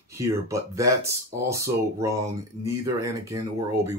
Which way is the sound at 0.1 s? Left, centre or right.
Centre.